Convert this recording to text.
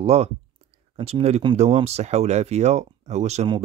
الله. كنتمنى لكم دوام الصحة والعافية. عواشر.